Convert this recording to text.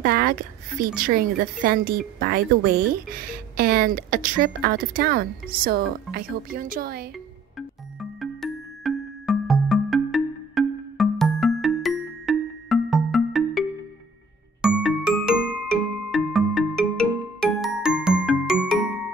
Bag featuring the Fendi By The Way and a trip out of town. So I hope you enjoy.